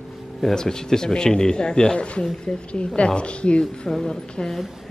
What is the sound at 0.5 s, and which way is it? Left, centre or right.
A woman's voice, centre.